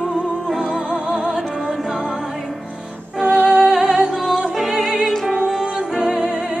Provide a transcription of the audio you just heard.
Adonai Eloheinu.